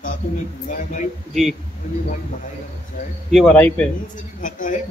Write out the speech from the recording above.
दांतों में पूरा है भाई। जी। और ये भाई भराई का बच्चा है। ये भराई पे है। मुंह से भी खाता है।